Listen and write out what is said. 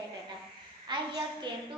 I here came to.